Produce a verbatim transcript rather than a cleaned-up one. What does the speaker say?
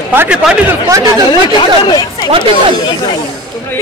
Party party party party.